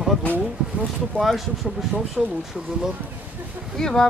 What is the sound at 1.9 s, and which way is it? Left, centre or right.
Speech, right.